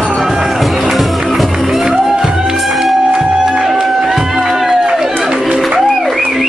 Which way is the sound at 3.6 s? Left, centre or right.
Centre.